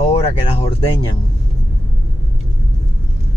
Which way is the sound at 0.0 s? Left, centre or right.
Left.